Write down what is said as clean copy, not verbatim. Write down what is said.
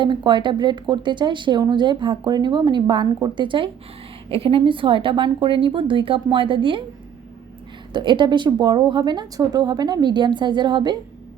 আমি কয়টা ব্রেড করতে চাই সে অনুযায়ী ভাগ করে নিব, মানে বান করতে চাই। এখানে আমি 6টা বান করে নিব 2 কাপ ময়দা দিয়ে। তো এটা বেশি বড়ও হবে না, ছোটও হবে না, মিডিয়াম সাইজের হবে।